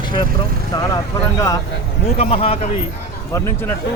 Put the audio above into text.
క్షేత్రం చాలా అద్భుతంగా మూక మహాకవి వర్ణించినట్టు.